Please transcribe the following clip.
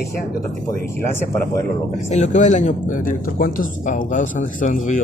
De otro tipo de vigilancia para poderlo localizar. En lo que va del año, director, ¿cuántos ahogados han estado en río?